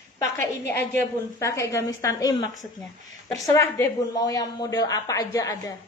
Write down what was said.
Pakai ini aja bun, pakai gamis tanim maksudnya. Terserah deh bun, mau yang model apa aja ada.